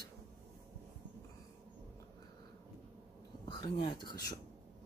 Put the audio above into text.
Охраняет их еще.